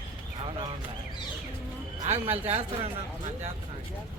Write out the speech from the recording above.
అవునవును, మళ్ళీ చేస్తాను, మళ్ళీ చేస్తాను.